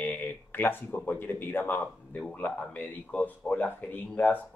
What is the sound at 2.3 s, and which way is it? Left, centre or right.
Speech, centre.